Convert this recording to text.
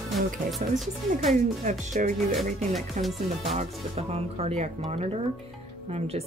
Okay, so I was just going to kind of show you everything that comes in the box with the home cardiac monitor. I'm just